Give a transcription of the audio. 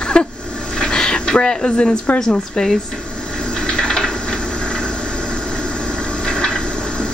Brett was in his personal space.